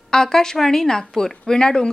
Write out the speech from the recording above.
Akashvani Nagpur. Veena.